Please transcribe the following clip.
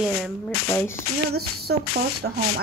And replace. You know, this is so close to home.